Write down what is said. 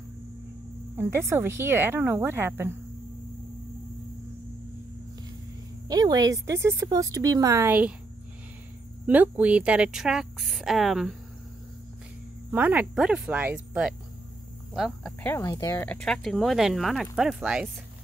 And this over here, I don't know what happened. Anyways, this is supposed to be my milkweed that attracts monarch butterflies, but, well, apparently they're attracting more than monarch butterflies.